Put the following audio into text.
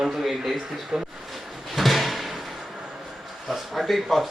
To 8 days తీసుకొని. అంటే ఈ.